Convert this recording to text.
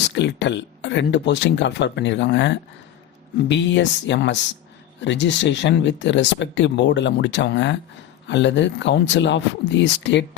Skeletal ரெண்டு posting call for பண்ணியிருக்காங்க. BSMS registration with respective போர்டில் முடித்தவங்க அல்லது council of the state.